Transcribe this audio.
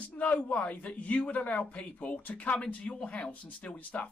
There's no way that you would allow people to come into your house and steal your stuff.